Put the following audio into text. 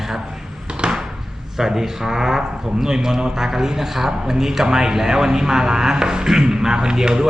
ครับ สวัสดีครับ ผมหนุ่ยโมโนตากาลินะครับ วันนี้กลับมาอีกแล้ว วันนี้มาร้าน มาคนเดียวด้วย